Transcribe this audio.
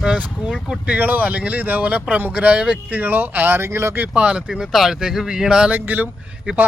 school കുട്ടികളോ അല്ലെങ്കിൽ ഇതേപോലെ പ്രമുഖരായ വ്യക്തികളോ ആരെങ്കിലുമൊക്കെ ഈ പാലത്തിൽ നിന്ന് താഴത്തേക്ക് വീണാലെങ്കിലും ഈ